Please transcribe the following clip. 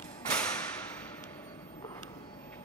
(no speech)